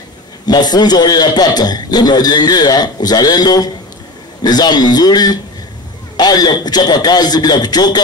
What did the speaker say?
Mafunzo waliyoyapata yamewajengea uzalendo, nidhamu nzuri, hali ya kuchapa kazi bila kuchoka.